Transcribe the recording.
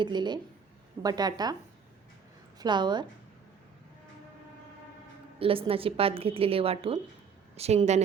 घेतलेले बटाटा, फ्लावर, लसणाची पात घेतलेले वाटून, शेंगदाणे.